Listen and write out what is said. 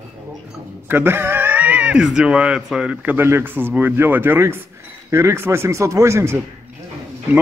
Когда издевается, говорит, когда Lexus будет делать RX 880?